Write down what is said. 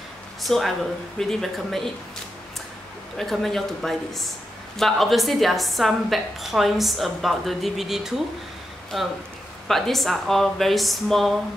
So I will really recommend you all to buy this. But obviously there are some bad points about the DVD too. But these are all very small